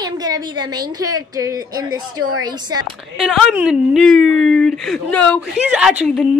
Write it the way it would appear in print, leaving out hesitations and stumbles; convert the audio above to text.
Am gonna be the main character in the story, so. And I'm the nerd. No, he's actually the